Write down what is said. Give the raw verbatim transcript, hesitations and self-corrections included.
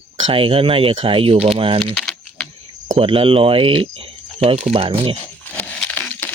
ไข่เขาน่าจะขายอยู่ประมาณ ขวดละร้อย ร้อยกว่าบาทมั้งเนี่ย